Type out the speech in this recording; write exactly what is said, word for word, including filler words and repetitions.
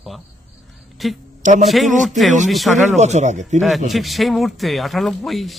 ঠিক তার মানে তিরিশ- সেই মুহূর্তে উনিশশো তিরিশ- তিরিশ আটানব্বই বছর আগে, তিরিশ বছর। হ্যাঁ, ঠিক সেই মুহূর্তে আটানব্বই।